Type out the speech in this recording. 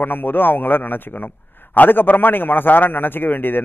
பண்ணும்போதும் அவங்கள நினச்சிக்கணும். அதுக்கப்புறமா நீங்கள் மனசார நினச்சிக்க வேண்டியது.